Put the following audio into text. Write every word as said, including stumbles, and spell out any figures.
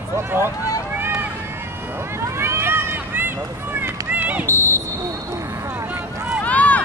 What? No. Another.